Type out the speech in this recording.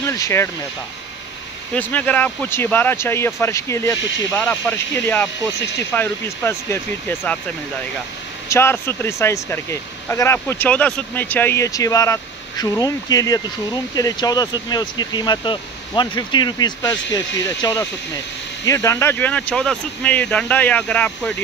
Shade में था। तो इसमें अगर आपको चिबारा चाहिए फ़र्श के लिए तो चिबारा फ़र्श के लिए आपको 65 रुपीज़ पर स्क्वायर फीट के हिसाब से मिल जाएगा, 4 सुत रिसाइज़ करके। अगर आपको 14 सुत में चाहिए चिबारा शोरूम के लिए तो शोरूम के लिए 14 सुत में उसकी कीमत 150 रुपीज़ पर स्क्वायर फीट है 14 सुत में। ये डंडा जो है ना 14 सुत में ये डंडा, या अगर आपको।